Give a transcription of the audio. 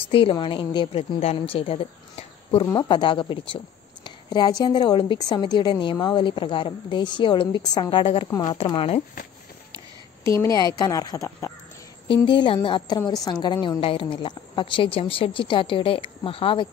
ഗുസ്തിയിലുമാണ് ഇന്ത്യയെ പ്രതിനിധാനം ചെയ്തത്. പുർമ പതാക പിടിച്ചു. രാജ്യാന്തര ഒളിമ്പിക് സമിതിയുടെ നിയമാവലി പ്രകാരം ദേശീയ ഒളിമ്പിക് സംഘാടകർക്ക് മാത്രമാണ് ടീമിനെ അയക്കാൻ അർഹത. ഇന്ത്യയിൽ അന്ന് അത്തരമൊരു സംഘടനയുണ്ടായിരുന്നില്ല. പക്ഷേ ജംഷഡ്ജി ടാറ്റയുടെ.